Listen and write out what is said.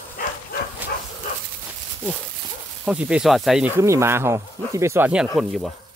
โอ้ เฮาสิไปสอดไสนี่ คือมีหมาเห่า มันสิไปสอดเฮือนคนอยู่บ่